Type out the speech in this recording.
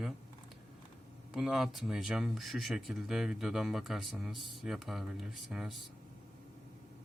Bunu atmayacağım. Şu şekilde videodan bakarsanız yapabilirsiniz.